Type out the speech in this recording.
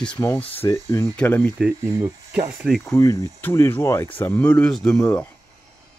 C'est une calamité. Il me casse les couilles, lui, tous les jours avec sa meuleuse de mort.